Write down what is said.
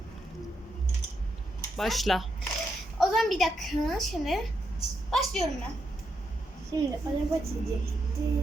Başla. O zaman bir dakika, şimdi başlıyorum ben. Şimdi araba çizecektim.